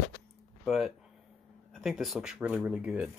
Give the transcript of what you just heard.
But I think this looks really, really good.